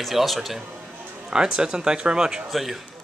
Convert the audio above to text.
The All-Star team. All right, Stetson, thanks very much. Thank you.